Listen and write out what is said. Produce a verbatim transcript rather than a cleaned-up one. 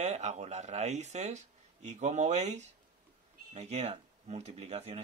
Hago las raíces y como veis me quedan multiplicaciones.